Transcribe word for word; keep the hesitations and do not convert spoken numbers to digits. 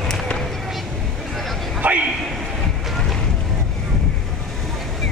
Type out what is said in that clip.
はい。